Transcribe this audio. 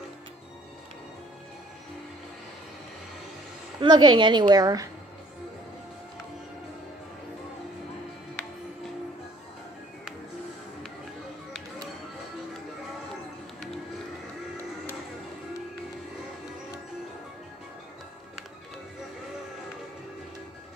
I'm not getting anywhere.